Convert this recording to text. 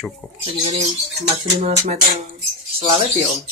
Cukup. Lagi ini maju 15 meter selawe piye, Om?